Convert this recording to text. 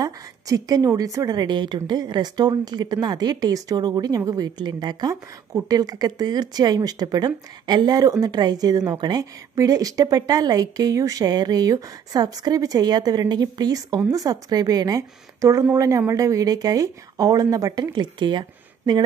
Chicken noodles ഇവിടെ ready ആയിട്ടുണ്ട്. റെസ്റ്റോറൻറ്റിൽ കിട്ടുന്ന അതേ ടേസ്റ്റോടു കൂടി നമുക്ക് വീട്ടിലുണ്ടാക്കാം. കുട്ടികൾക്കൊക്കെ തീർച്ചയായും ഇഷ്ടപ്പെടും. എല്ലാവരും ഒന്ന് ട്രൈ ചെയ്ത് നോക്കണേ. വീഡിയോ ഇഷ്ടപ്പെട്ടാൽ ലൈക്ക് ചെയ്യൂ, ഷെയർ ചെയ്യൂ. സബ്സ്ക്രൈബ് ചെയ്യാത്തവരുണ്ടെങ്കിൽ പ്ലീസ് ഒന്ന് സബ്സ്ക്രൈബ് ചെയ്യണേ. തുടർന്നുള്ള നമ്മളുടെ വീഡിയോയ്ക്കായി ഓൾ എന്ന ബട്ടൺ ക്ലിക്ക് ചെയ്യുക. നിങ്ങളുടെ